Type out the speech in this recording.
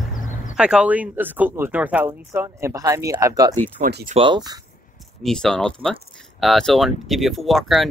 Hi Colleen, this is Colton with North Island Nissan, and behind me I've got the 2012 Nissan Altima. So I want to give you a full walk around.